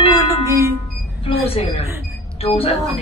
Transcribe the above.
Hulog eh. Floor 0. Doors opening.